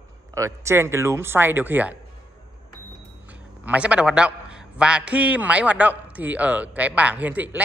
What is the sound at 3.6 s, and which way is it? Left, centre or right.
A man's voice, centre.